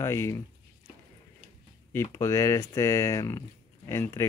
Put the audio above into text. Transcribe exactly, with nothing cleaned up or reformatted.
Y, y poder este entregar.